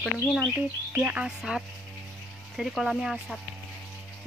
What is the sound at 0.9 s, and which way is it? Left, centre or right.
Speech, centre.